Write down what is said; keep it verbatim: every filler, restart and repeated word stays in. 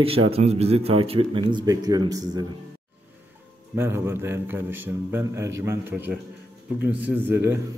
Tek şartımız bizi takip etmeniz, bekliyorum sizleri. Merhaba değerli kardeşlerim, ben Ercüment Hoca. Bugün sizlere